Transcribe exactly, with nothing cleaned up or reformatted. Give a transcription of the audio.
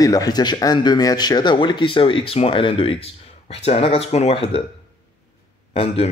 لا، حيتاش un demi هادشي هذا هو اللي كيساوي x moins ln de x، وحتى هنا غتكون واحد un demi.